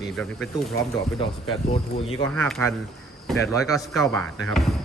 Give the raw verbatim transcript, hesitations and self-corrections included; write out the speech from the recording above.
นี่แบบนี้เป็นตู้พร้อมดอกเป็นดอก สิบแปด ตัวทูอย่างนี้ก็ ห้าพันแปดร้อยเก้าสิบเก้า บาทนะครับ